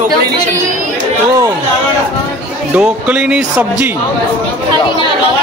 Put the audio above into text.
ઓ, ઢોકળીની સબ્જી.